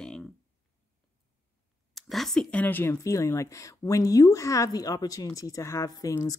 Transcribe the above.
That's the energy I'm feeling. Like when you have the opportunity to have things